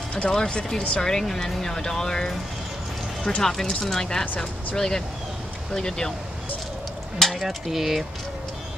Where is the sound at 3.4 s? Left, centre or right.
Centre.